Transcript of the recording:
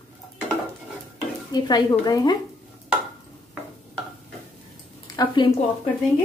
ये फ्राई हो गए हैं। अब फ्लेम को ऑफ कर देंगे।